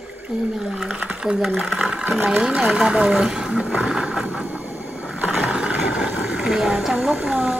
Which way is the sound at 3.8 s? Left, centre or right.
Centre.